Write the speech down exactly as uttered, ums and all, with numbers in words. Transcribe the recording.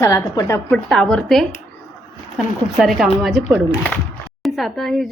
चला, आता पटापट आवरते, कारण खूप सारे कामं माझे पडून आहे. आता हे.